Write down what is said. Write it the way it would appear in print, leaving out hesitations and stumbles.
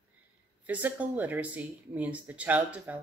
Physical literacy means the child develops